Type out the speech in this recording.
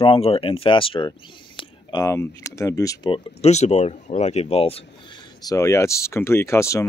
Stronger and faster than a boosted board or like Evolve. So yeah, it's completely custom.